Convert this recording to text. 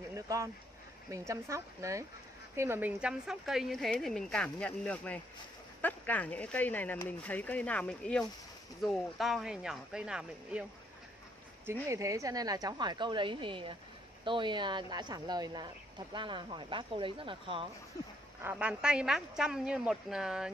Những đứa con mình chăm sóc đấy. Khi mà mình chăm sóc cây như thế thì mình cảm nhận được về tất cả những cái cây này là mình thấy cây nào mình yêu, dù to hay nhỏ cây nào mình yêu. Chính vì thế cho nên là cháu hỏi câu đấy thì tôi đã trả lời là thật ra là hỏi bác câu đấy rất là khó. Bàn tay bác chăm như một.